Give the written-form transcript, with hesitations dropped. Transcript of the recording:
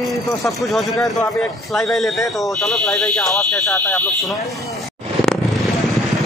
तो सब कुछ हो चुका है, तो अभी एक फ्लाई बाई लेते हैं। तो चलो फ्लाई बाई का आवाज़ कैसा आता है आप लोग सुनो।